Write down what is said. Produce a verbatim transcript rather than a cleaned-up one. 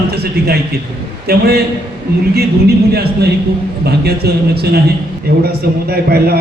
आमच्यासाठी काय केलं. त्यामुळे मुलगी, दोन्ही मुली असणं हे खूप भाग्याचं लक्षण आहे. एवढा समुदाय पाहिला.